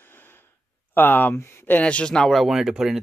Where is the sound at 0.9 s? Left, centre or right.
Left.